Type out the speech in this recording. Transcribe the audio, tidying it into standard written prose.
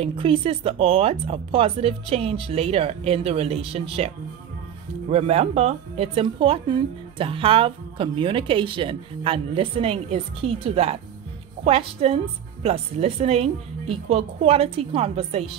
Increases the odds of positive change later in the relationship. Remember, it's important to have communication, and listening is key to that. Questions plus listening equal quality conversation.